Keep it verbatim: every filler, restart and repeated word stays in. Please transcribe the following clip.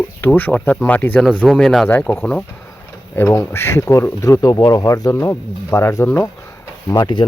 তুষ, অর্থাৎ মাটি যেন জমে না যায় কখনো এবং শিকড় দ্রুত বড় হওয়ার জন্য, বাড়ার জন্য মাটি যেন।